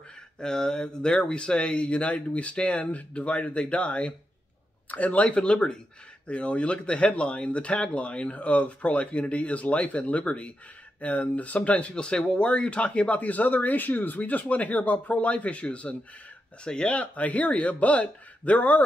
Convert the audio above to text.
There we say, united we stand, divided they die, and life and liberty. You know, you look at the headline, the tagline of Pro-Life Unity is life and liberty. And sometimes people say, well, why are you talking about these other issues? We just want to hear about pro-life issues. And I say, yeah, I hear you, but there are